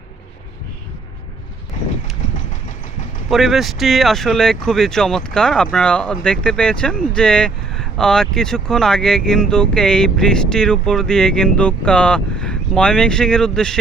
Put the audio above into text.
পরিবেশটি আসলে খুবই চমৎকার। আপনারা দেখতে পেয়েছেন যে কিছুক্ষণ আগে কিন্তু এই বৃষ্টির উপর দিয়ে কিন্তু ময়মনসিংহের উদ্দেশ্যে।